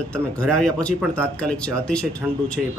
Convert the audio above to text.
તમે ઘરે આવ્યા પછી પણ તાત્કાલિક છે અતિશય ઠંડુ છે એ.